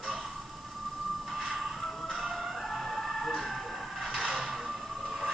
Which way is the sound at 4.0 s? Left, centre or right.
Centre.